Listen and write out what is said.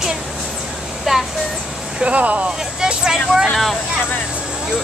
Backer. Cool. Does red work? I know. You.